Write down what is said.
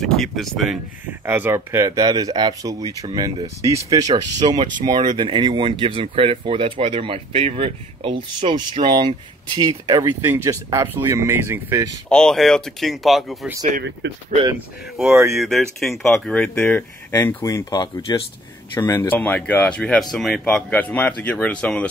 To keep this thing as our pet. That is absolutely tremendous. These fish are so much smarter than anyone gives them credit for. That's why they're my favorite. So strong, teeth, everything, just absolutely amazing fish. All hail to King Pacu for saving his friends. Where are you? There's King Pacu right there and Queen Pacu. Just tremendous. Oh my gosh, we have so many Pacu guys. We might have to get rid of some of the